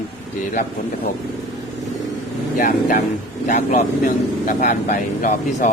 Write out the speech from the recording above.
ที่ได้รับผลกระทบ อย่างจังจากรอบที่ 1ก็ผ่านไปรอบที่